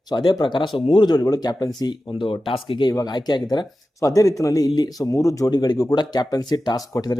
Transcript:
So ಅದೇ ಪ್ರಕಾರ ಮೂರು ಜೋಡಿಗಳು ಕ್ಯಾಪ್ಟನ್ಸಿ ಒಂದು ಟಾಸ್ಕಿಗೆ ಇವಾಗ ಆಯ್ಕೆಯಾಗಿದ್ದಾರೆ. ಸೊ ಅದೇ ರೀತಿಯಲ್ಲಿ ಇಲ್ಲಿ ಮೂರು ಜೋಡಿಗಳಿಗೂ ಕೂಡ ಕ್ಯಾಪ್ಟನ್ಸಿ ಟಾಸ್ಕ್ ಕೊಟ್ಟಿದ್ದಾರೆ.